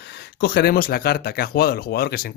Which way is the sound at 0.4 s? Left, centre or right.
Left.